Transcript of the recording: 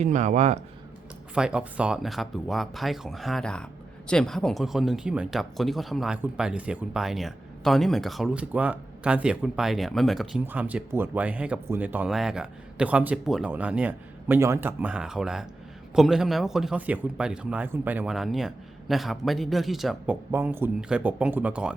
ขึ้นมาว่า Five of Swords นะครับหรือว่าไพ่ของ 5 ดาบจะเห็นภาพของคนคนหนึ่งที่เหมือนกับคนที่เขาทำร้ายคุณไปหรือเสียคุณไปเนี่ยตอนนี้เหมือนกับเขารู้สึกว่าการเสียคุณไปเนี่ยมันเหมือนกับทิ้งความเจ็บปวดไว้ให้กับคุณในตอนแรกอะแต่ความเจ็บปวดเหล่านั้นเนี่ยมันย้อนกลับมาหาเขาแล้ว ผมเลยทำนายว่าคนที่เขาเสียคุณไปหรือทำร้ายคุณไปในวันนั้นเนี่ยนะครับไม่ได้เลือกที่จะปกป้องคุณเคยปกป้องคุณมาก่อน